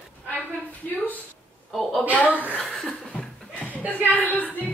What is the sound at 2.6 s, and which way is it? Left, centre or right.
Laughter, centre.